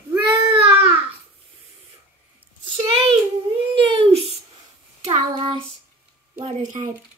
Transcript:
Relax. New Dallas water type.